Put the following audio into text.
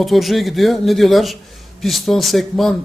Motorcuya gidiyor. Ne diyorlar? Piston, sekman,